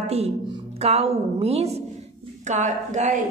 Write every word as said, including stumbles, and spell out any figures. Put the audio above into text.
Cow means guy.